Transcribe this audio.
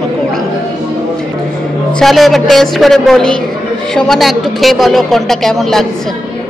পকোড়া। চলো এবার টেস্ট করে বলি। সমানে একটু খেয়ে বলো কোনটা কেমন লাগছে।